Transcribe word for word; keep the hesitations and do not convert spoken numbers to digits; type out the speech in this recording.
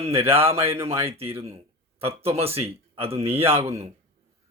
നിരാമയനുമായി തീരുന്നു. തത്വമസി, അത് നീയാകുന്നു.